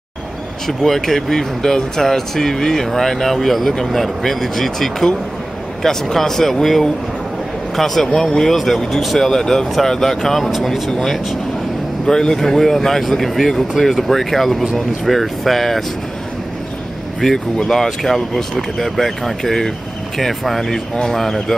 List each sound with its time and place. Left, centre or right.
0.7 s speech: centre
9.3 s speech: centre
12.1 s speech: centre
17.2 s speech: centre